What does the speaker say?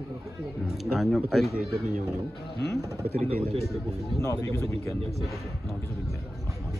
Ah, ñoom ay Autorité jot na ñëw. Autorité yi. Non, fii gisaguñ kenn. Non, gisaguñ kenn.